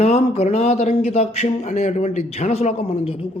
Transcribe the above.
కరుణాతరంగితాక్షిం అనేటువంటి ధ్యాన శ్లోకం మనం చదువుకుంటాం.